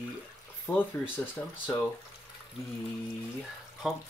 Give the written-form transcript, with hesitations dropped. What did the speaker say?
Flowthrough system, so the pump